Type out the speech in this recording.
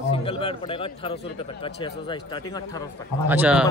Single bed पड़ेगा 1800 रुपये तक का, 600 से स्टार्टिंग 1800 तक। अच्छा।